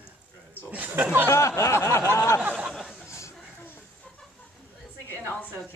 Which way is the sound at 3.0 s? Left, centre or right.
Left.